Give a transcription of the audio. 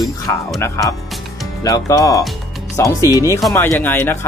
นขาวนะครับ แล้วก็สองสีนี้เข้ามายังไงนะค